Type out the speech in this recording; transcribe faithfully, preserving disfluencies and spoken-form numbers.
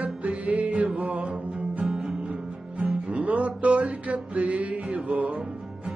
Ты его, но только ты его.